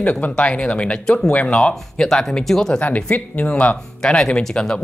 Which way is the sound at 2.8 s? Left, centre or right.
Left.